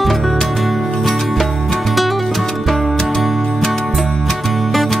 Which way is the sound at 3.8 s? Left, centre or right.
Centre.